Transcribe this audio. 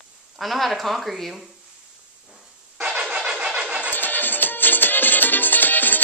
I know how to conquer you.